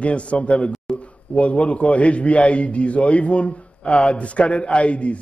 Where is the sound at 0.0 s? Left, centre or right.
Left.